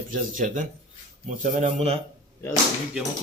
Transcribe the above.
Yapacağız içeriden. Muhtemelen buna biraz büyük yama.